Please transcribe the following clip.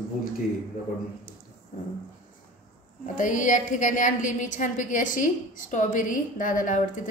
बोलते रेकॉर्ड. आता ही या ठिकाणी आणली मी छानपैकी अशी स्ट्रॉबेरी, दादाला आवडते.